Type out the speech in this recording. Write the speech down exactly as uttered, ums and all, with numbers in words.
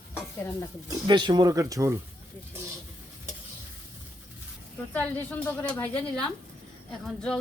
আজকে রান্না করবো দেশি মোরগের ঝোল। তো চালটি সুন্দর করে ভাজা নিলাম, এখন জল।